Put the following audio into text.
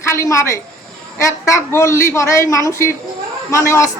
খালি মারে। একটা বললি পরে এই মানুষের মানে।